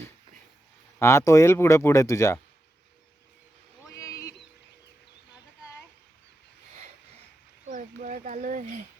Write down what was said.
हा, तो येईल पुढे पुढे तुझ्या. पळत पळत आलोय.